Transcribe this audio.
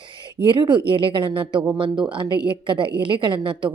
ಎರಡು ಎಲೆಗಳನ್ನು ತೊಗೊಂಬಂದು, ಅಂದರೆ ಎಕ್ಕದ ಎಲೆಗಳನ್ನು.